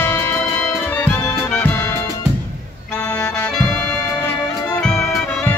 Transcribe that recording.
(no speech)